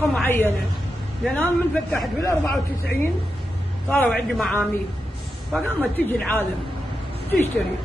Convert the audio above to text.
معينة، لأن أنا من فتحت بال 94 صاروا عندي معاميل، فقامت تجي العالم تشتري.